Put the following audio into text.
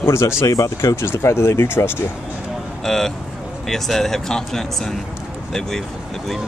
What does that say about the coaches, the fact that they do trust you? I guess that they have confidence and they believe in